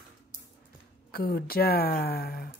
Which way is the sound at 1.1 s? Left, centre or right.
Left.